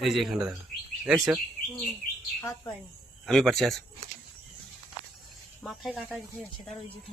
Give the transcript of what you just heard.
এই যে এখানটা দেখো, দেখছো? হাত পাইনি। আমি পারছি, আসো। মাথায় কাটা গেঁথে গেছে, তার ওই।